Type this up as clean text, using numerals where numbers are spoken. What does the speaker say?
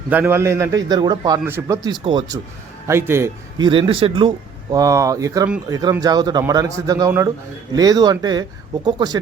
దానివల్ల ఏంటంటే ఇద్దరు కూడా పార్ట్నర్షిప్లో తీసుకోవచ్చు. అయితే ఈ రెండు షెడ్లు ఎకరం ఎకరం జాగాతో అమ్మడానికి సిద్ధంగా ఉన్నాడు. లేదు అంటే ఒక్కొక్క షెడ్.